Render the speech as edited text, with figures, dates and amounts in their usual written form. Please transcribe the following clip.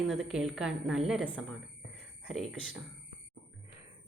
കേൾക്കാൻ നല്ല രസമാണ്. ഹരേ കൃഷ്ണ.